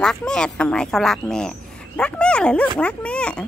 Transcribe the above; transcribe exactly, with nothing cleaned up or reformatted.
รักแม่ทำไมเขารักแม่ รักแม่เหรอลูกรักแม่